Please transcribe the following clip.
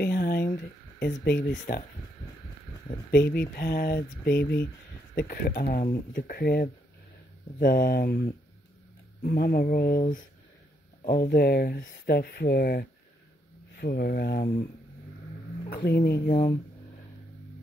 Behind is baby stuff. The baby pads, the crib, the mama rolls, all their stuff for cleaning them.